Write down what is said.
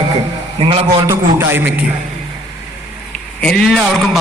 നിങ്ങളെ പോലത്തെ കൂട്ടായ്മയ്ക്ക് എല്ലാവർക്കും.